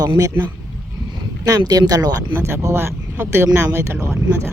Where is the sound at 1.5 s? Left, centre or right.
Right.